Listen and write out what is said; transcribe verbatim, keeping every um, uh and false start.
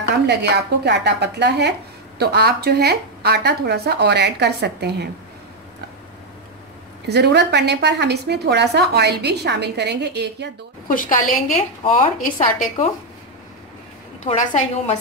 कम लगे आपको कि आटा पतला है तो आप जो है आटा थोड़ा सा और ऐड कर सकते हैं। ज़रूरत पड़ने पर हम इसमें थोड़ा सा ऑयल भी शामिल करेंगे, एक या दो। खुश्का लेंगे और इस आटे को थोड़ा सा यूँ।